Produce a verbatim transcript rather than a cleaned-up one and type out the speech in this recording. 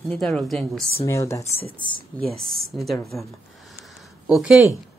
Neither of them go smell that seat. Yes, neither of them. Okay.